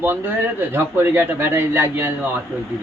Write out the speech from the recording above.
বন্ধ হয়ে গেলে তো ঝপ করে গিয়ে একটা ব্যাটারি লাগিয়ে আনলাম, আবার চলতে।